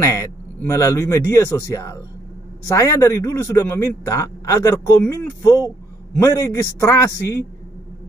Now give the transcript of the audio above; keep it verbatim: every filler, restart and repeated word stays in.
Melalui media sosial. Saya dari dulu sudah meminta agar Kominfo meregistrasi.